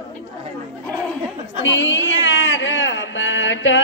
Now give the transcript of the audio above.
तिहारबाट।